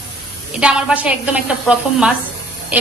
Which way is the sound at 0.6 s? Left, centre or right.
Centre.